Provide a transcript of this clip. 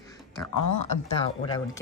They're all about what I would get.